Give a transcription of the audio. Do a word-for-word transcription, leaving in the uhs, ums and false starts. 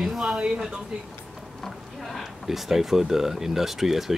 They stifle the industry, especially.